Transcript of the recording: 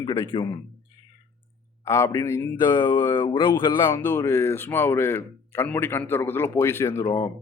கிடைக்கும் அப்படின்னு. இந்த உறவுகள்லாம் வந்து ஒரு சும்மா ஒரு கண்மூடி கண் திறக்கத்தில் போய் சேர்ந்துடும்.